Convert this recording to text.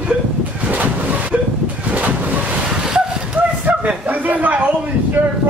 This was my only shirt, bro.